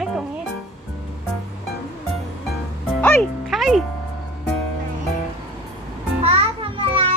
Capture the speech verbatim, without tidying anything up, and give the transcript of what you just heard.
ตรงนี้ โอ้ย ใคร พ่อทำอะไร